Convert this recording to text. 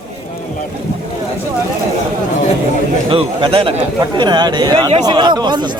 పెద్ద పక్కన అడ్డం వస్తుంది.